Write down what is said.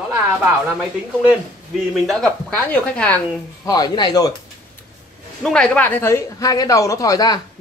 Đó là bảo là máy tính không lên, vì mình đã gặp khá nhiều khách hàng hỏi như này rồi. Lúc này các bạn sẽ thấy hai cái đầu nó thòi ra.